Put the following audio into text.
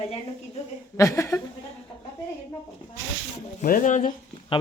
બજારનું કીધું કે ફટાફટ કપડાં પહેરે, હેડમાં પપ્પા આવે છે. બધા જણા છે.